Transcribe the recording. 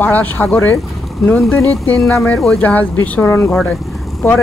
পাড়া সাগরে নন্দিনী 3 নামের ওই জাহাজ বিস্ফোরণ ঘটে। পরে।